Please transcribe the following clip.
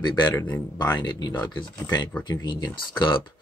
Bit better than buying it, you know, because you're paying for a convenience cup.